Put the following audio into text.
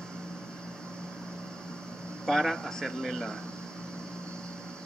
Para hacerle la.